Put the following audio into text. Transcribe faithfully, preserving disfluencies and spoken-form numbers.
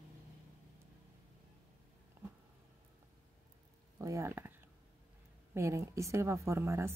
Voy a alar. Miren, y se va a formar así.